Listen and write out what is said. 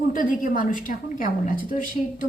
উল্টো দিকে মানুষটা এখন কেমন আছে। তো সেই।